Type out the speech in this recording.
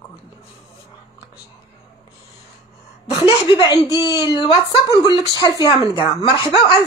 دخلي حبيبه عندي الواتساب ونقول لك شحال فيها من غرام. مرحبا.